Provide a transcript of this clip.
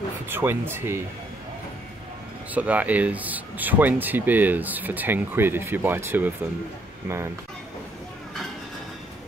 For 20. So that is 20 beers for 10 quid if you buy two of them, man.